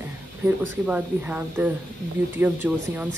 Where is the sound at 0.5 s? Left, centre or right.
Centre.